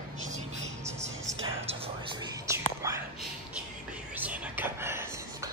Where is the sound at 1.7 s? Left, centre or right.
Right.